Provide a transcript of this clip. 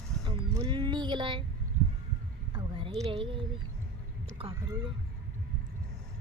अब मुन्नी के लाए अब घर ही रह गए भी तो क्या करोगे।